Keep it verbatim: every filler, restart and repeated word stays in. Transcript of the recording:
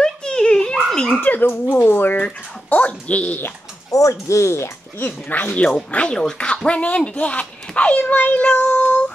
You're playing tug of war. Oh yeah. Oh yeah. This is Milo. Milo's got one end of that. Hey, Milo.